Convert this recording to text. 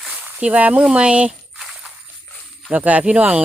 ที่ว่ามือใหม่ แล้วก็พี่น้อง